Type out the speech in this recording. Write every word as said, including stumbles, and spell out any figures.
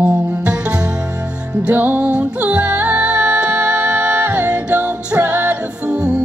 Don't lie, don't try to fool.